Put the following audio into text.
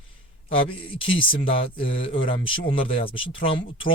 Abi iki isim daha öğrenmişim. Onları da yazmışım.